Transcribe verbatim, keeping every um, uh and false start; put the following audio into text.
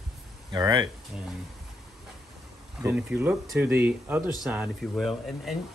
All right. And then if you look to the other side, if you will, and, and.